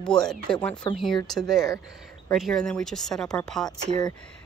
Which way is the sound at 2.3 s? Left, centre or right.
Centre.